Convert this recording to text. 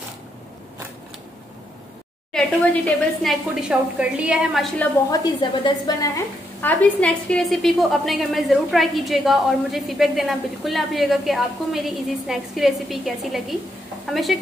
Potato vegetable snack को dish out कर लिया है। माशाल्लाह बहुत ही ज़बरदस्त बना है। आप इस स्नैक्स की रेसिपी को अपने घर में ज़रूर ट्राई कीजिएगा और मुझे फीडबैक देना बिल्कुल ना भूलिएगा कि आपको मेरी इजी स्नैक्स की रेसिपी कैसी लगी। हमेशा।